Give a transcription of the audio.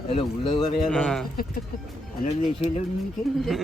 അല്ല, ഉള്ളത് പറയാലോ. എന്നോട് ദേഷ്യമില്ല എനിക്ക്.